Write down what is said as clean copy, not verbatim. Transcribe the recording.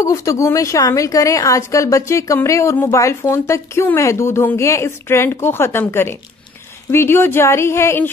गुफ्तगू में शामिल करें। आजकल बच्चे कमरे और मोबाइल फोन तक क्यों महदूद होंगे, इस ट्रेंड को ख़त्म करें। वीडियो जारी है।